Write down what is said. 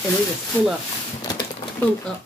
And it is full up, full up.